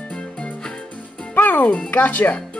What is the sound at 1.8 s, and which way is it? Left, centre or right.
Speech, left.